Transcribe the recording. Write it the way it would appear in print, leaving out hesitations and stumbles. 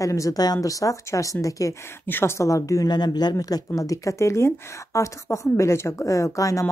Əlimizi dayandırsaq, içərisindəki nişastalar düyünlənə bilər. Mütləq buna diqqət eləyin. Artıq baxın, beləcə qaynamağa.